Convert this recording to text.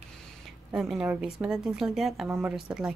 In our basement and things like that. And my mother said like,